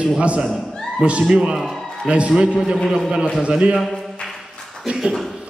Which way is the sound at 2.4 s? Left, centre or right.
Centre.